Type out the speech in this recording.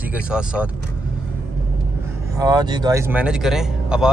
इसी के साथ साथ। हाँ जी गाइस, मैनेज करें आवाज़।